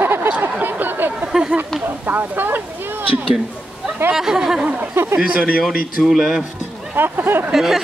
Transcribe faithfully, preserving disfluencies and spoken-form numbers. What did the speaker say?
Chicken. These are the only two left.